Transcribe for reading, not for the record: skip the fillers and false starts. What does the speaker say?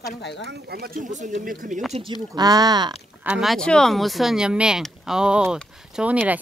가는 거 아이가? 한국 아마추어 무술 연맹 크면 영천 지부. 아, 아마추어 무술 연맹. 오, 좋은 일.